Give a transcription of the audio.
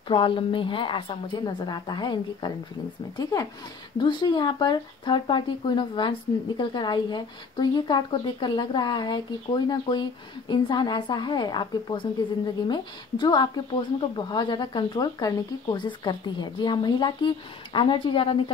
Problem में है, ऐसा मुझे नजर आता है इनकी करंट फीलिंग्स में, ठीक है। दूसरी यहाँ पर third party queen of wands निकल कर आई है। तो ये कार्ड को देखकर लग रहा है कि कोई ना कोई इंसान ऐसा है आपके पर्सन की ज़िंदगी में जो आपके पर्सन को बहुत ज़्यादा कंट्रोल करने की कोशिश करती है। जी हाँ, महिला की एनर्जी ज़्यादा निकल।